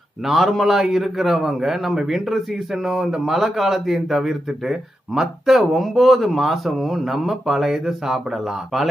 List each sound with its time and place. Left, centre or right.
0.3 s speech: centre